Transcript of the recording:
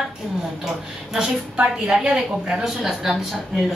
Un montón. No soy partidaria de comprarlos en los grandes.